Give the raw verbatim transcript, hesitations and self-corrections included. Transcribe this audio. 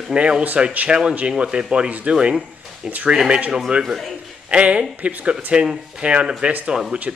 Now also challenging what their body's doing in three-dimensional movement. And Pip's got the ten pound vest on, which at